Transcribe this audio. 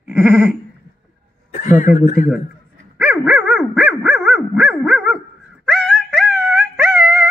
छोटे कुत्ते की।